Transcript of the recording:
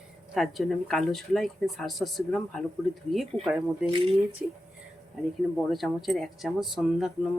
তার জন্য আমি কালো ছোলা এখানে 750 গ্রাম ভালো করে ধুয়ে কুকারের মধ্যে নিয়ে নিয়েছি। আর এখানে বড় চামচের 1 চামচ সন্ধ্যা।